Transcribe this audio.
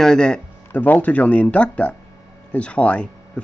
Know that the voltage on the inductor is high.